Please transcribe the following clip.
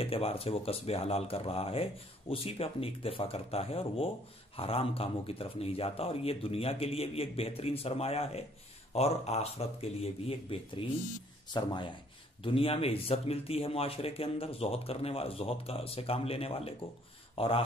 एतबार से वो कसब हलाल कर रहा है, उसी पे अपनी इक्तिफ़ा करता है और वो हराम कामों की तरफ नहीं जाता। और ये दुनिया के लिए भी एक बेहतरीन सरमाया है और आखिरत के लिए भी एक बेहतरीन सरमाया है। दुनिया में इज्जत मिलती है मुआशरे के अंदर ज़ुहद करने वाले, ज़ुहद का से काम लेने वाले को, और।